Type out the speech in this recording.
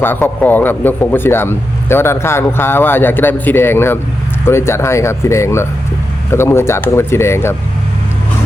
ฝาครอบกรองครับยกโครงเป็นสีดำแต่ว่าด้านข้างลูกค้าว่าอยากจะได้เป็นสีแดงนะครับ ก็เลยจัดให้ครับสีแดงเนาะ แล้วก็มือจับก็เป็นสีแดงครับ